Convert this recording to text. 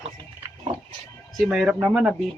Kasi mahirap naman na.